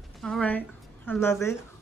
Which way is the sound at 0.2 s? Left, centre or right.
Centre.